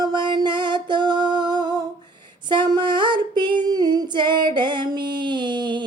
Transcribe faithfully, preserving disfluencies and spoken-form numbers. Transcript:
సమర్పించడమే.